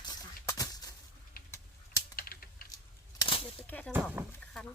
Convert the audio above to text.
เดี๋ยวไปแกะทางนอก คัน